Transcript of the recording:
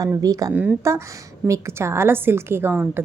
1 week అంతా మీకు చాలా సిల్కీగా ఉంటుంది.